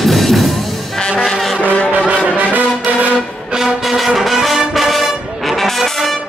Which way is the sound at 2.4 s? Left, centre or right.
Right.